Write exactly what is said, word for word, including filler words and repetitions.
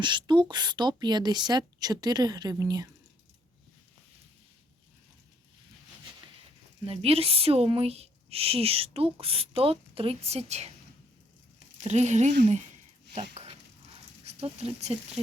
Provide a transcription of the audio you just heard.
Штук сто п'ятдесят чотири гривні. Набір сьомий. шість штук сто тридцять три гривни. Так, сто тридцять три.